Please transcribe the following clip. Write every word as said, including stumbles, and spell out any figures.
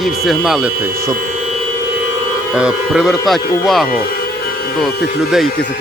Сигналити, щоб е, привертати увагу до тих людей, які.